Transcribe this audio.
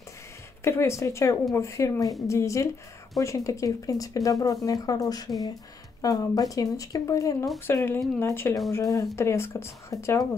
Впервые встречаю обувь фирмы Diesel. Очень такие, в принципе, добротные, хорошие ботиночки были, но, к сожалению, начали уже трескаться. Хотя